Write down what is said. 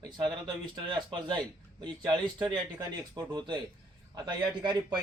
म्हणजे साधारणतः 20 टनाच्या आसपास जाईल, म्हणजे 40 टन या ठिकाणी एक्सपोर्ट होतंय. आता या ठिकाणी.